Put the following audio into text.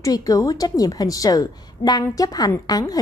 Truy cứu trách nhiệm hình sự, đang chấp hành án.